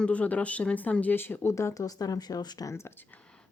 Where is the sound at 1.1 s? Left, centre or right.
Left.